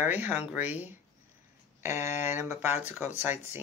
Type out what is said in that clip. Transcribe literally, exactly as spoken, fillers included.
Very hungry, and I'm about to go sightseeing.